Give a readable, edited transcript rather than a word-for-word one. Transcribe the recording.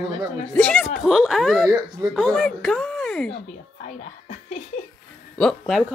Did she just pull up? Yeah, she lifted up. Oh my God. She's gonna be a fighter. Well, glad we